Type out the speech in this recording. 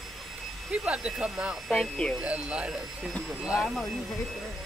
He about to come out, baby, Thank you. with that lighter. See if we can light I know you hate that.